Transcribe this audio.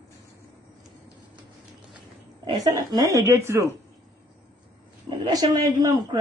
Ɛyɛ sɛ mɛnyɛ dwetire o. Mede bɛhyɛ m'adwuma mu koraa.